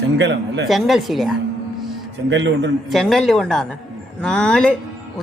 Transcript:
ചെങ്കലാണ് അല്ലേ? ചെങ്കൽ ശിലയാണ്. ചെങ്കല്ലുകൊണ്ട്. ചെങ്കല്ല് കൊണ്ടാണ്. 4.